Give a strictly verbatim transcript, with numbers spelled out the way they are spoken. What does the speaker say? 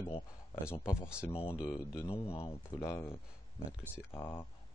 Bon, elles n'ont pas forcément de, de nom, hein. On peut là euh, mettre que c'est A,